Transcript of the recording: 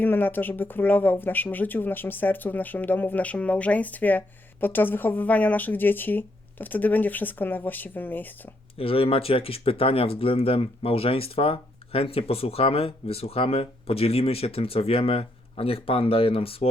Na to, żeby królował w naszym życiu, w naszym sercu, w naszym domu, w naszym małżeństwie, podczas wychowywania naszych dzieci, to wtedy będzie wszystko na właściwym miejscu. Jeżeli macie jakieś pytania względem małżeństwa, chętnie posłuchamy, wysłuchamy, podzielimy się tym, co wiemy, a niech Pan daje nam słowo.